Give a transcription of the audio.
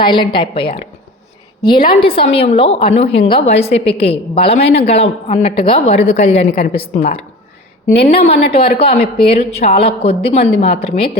Silent అయిపోయారు. ఇలాంటి సమయంలో అనూహ్యంగా వైసీపీకి బలమైన గళం అన్నట్టుగా వరుదు కళ్యాణి కనిపిస్తున్నారు. నిన్న మొన్నటి వరకు ఆమె పేరు చాలా కొద్ది మంది మాత్రమే.